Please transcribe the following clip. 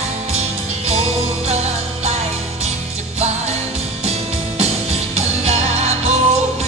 For a life divine.